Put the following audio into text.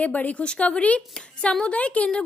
बड़ी खुशखबरी। सामुदायिक केंद्र।